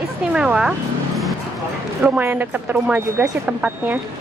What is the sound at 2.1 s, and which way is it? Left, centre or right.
A woman's voice, right.